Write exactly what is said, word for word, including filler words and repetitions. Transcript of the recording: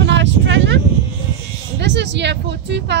Nice trailer. And this is here for two thousand.